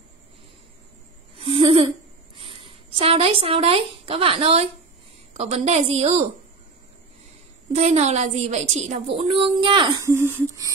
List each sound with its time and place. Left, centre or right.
1.4 s a sound: right
4.0 s a woman's voice: right
7.7 s a woman's voice: right